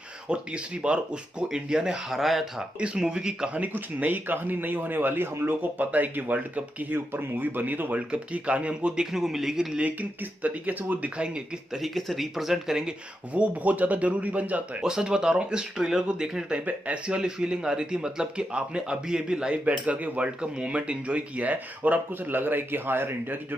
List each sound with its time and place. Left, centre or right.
0.8 s speech: right
2.1 s speech: centre
2.8 s speech: centre
3.5 s speech: right
8.1 s speech: right
9.1 s speech: centre
10.4 s speech: right
11.7 s speech: centre
13.3 s speech: right
14.8 s speech: centre; by 23.1 s right